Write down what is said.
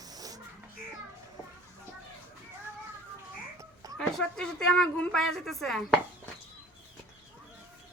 সত্যি সত্যি আমার ঘুম পাইয়া যেতেছে।